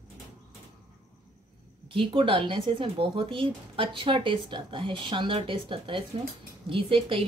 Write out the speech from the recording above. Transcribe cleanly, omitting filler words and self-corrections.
घी को डालने से इसमें बहुत ही अच्छा टेस्ट आता है, शानदार टेस्ट आता है इसमें। घी से कई।